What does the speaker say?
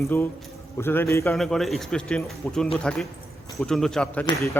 কিন্তু ওড়িশা সাইডে এই কারণে করে, এক্সপ্রেস ট্রেন প্রচণ্ড থাকে, প্রচণ্ড চাপ থাকে, যে।